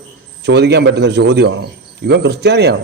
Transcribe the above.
ചോദിക്കാൻ പറ്റുന്നൊരു ചോദ്യമാണോ? ഇവൻ ക്രിസ്ത്യാനിയാണോ?